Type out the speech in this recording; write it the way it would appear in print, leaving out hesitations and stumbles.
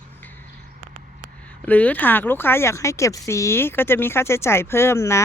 หรือหากลูกค้าอยากให้เก็บสีก็จะมีค่าใช้จ่ายเพิ่มนะ